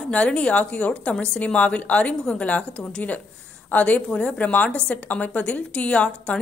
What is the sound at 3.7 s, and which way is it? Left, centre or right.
A woman's voice, left.